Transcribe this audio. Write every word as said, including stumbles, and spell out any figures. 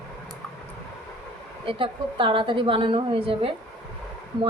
এটা খুব তাড়াতাড়ি বানানো হয়ে যাবে।